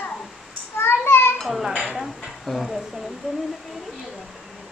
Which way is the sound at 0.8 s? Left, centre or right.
Left.